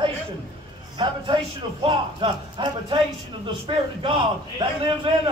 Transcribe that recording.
Habitation of what? Habitation of the Spirit of God that lives in